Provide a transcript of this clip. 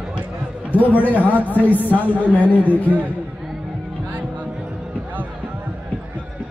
दो बड़े हादसे इस साल में मैंने देखे।